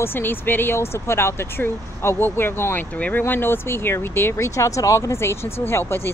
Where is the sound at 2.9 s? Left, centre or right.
Left.